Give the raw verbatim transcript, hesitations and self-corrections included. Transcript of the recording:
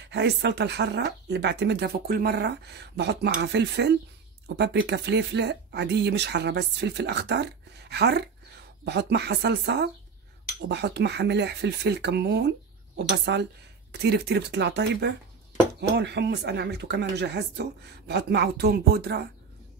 هاي السلطة الحارة اللي بعتمدها في كل مرة، بحط معها فلفل وبابريكا فليفلة عادية مش حارة، بس فلفل أخضر حر، بحط معها صلصة وبحط معها ملح فلفل كمون وبصل، كتير كتير بتطلع طيبة. هون حمص أنا عملته كمان وجهزته، بحط معه توم بودرة.